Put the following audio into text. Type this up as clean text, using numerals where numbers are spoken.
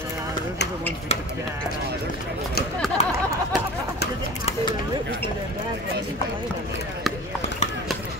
Those are the ones with the bad. They were rooting for their dad when he played them.